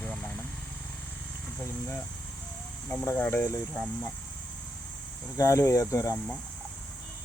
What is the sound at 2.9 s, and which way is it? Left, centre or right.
Speech, left.